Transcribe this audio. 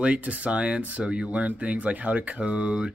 Relate to science, so you learn things like how to code.